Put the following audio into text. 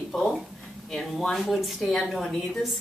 People, and one would stand on either